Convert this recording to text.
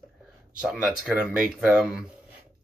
Something that's going to make them